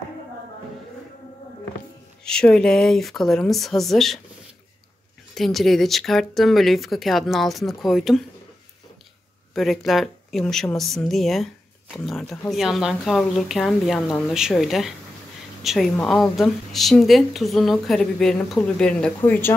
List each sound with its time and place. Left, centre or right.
2.2 s a woman's voice: centre
5.3 s a woman's voice: centre
9.5 s a woman's voice: centre